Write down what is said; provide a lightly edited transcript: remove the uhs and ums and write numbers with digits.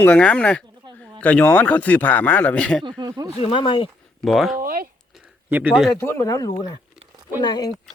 ก็งามนะ ก็ย้อนเขาซื้อผ้ามาแล้วแม่ ซื้อมาใหม่ บ่ โอ้ย เงียบดี พอได้ทุนบ่นั้นรู้นะคุณนายเอง